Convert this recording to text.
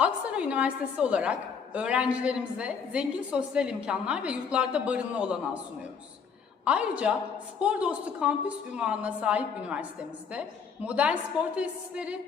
Aksaray Üniversitesi olarak öğrencilerimize zengin sosyal imkanlar ve yurtlarda barınma olanağı sunuyoruz. Ayrıca spor dostu kampüs unvanına sahip üniversitemizde modern spor tesisleri,